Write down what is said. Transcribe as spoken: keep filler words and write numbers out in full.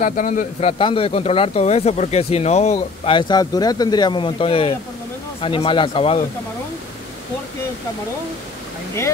Tratando, tratando de controlar todo eso, porque si no, a esta altura tendríamos un montón de animales acabados. El camarón, porque el camarón es